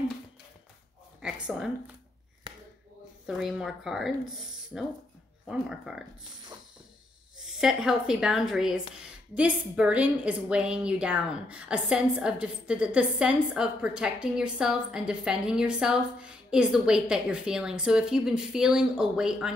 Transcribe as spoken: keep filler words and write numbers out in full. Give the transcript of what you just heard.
Excellent. Three more cards. Nope. Four more cards. Set healthy boundaries. This burden is weighing you down. A sense of def- the, the sense of protecting yourself and defending yourself is the weight that you're feeling. So if you've been feeling a weight on